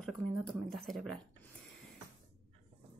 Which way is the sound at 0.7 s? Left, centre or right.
Centre.